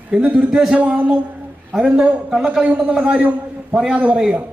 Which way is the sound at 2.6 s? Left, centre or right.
Right.